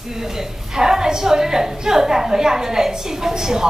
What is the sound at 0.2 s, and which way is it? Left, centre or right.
A woman's voice, centre.